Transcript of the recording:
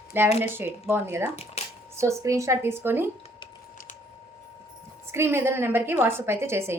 Lavender shade బాగుంది కదా. So screen shot తీసుకొని స్క్రీన్ మీద ఉన్న నెంబర్కి వాట్సాప్ అయితే చేసేయండి.